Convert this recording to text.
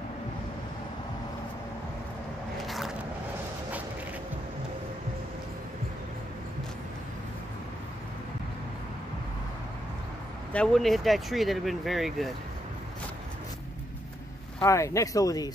That wouldn't have hit that tree, that'd have been very good. All right, next hole with these.